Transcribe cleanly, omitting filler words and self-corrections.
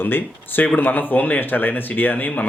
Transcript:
ఉంది. సో ఇప్పుడు మన ఫోన్లో ఇన్స్టాల్ అయిన సిడియాని మనం